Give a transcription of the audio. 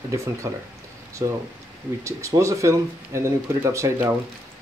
a different color. So we expose the film and then we put it upside down.